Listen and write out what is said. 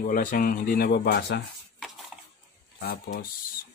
Wala siyang hindi nababasa. Tapos